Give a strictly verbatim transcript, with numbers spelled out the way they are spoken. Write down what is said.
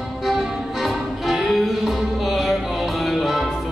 You are all I long for.